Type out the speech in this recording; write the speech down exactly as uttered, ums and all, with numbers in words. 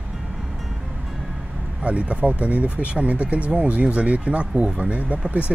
Ali tá faltando ainda o fechamento daqueles vãozinhos ali aqui na curva, né? Dá pra perceber.